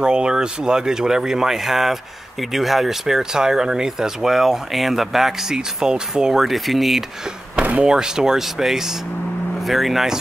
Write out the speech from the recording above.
Strollers, luggage, whatever you might have. You do have your spare tire underneath as well, and the back seats fold forward if you need more storage space. Very nice.